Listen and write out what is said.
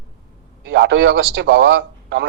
এই 8ই আগস্টে বাবা আমরা।